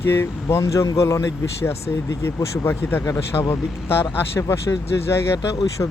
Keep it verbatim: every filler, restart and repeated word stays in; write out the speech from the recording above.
বন জঙ্গল অনেক বেশি আছে, এইদিকে পশু পাখি থাকাটা স্বাভাবিক। তার আশেপাশের যে জায়গাটা ওইসব।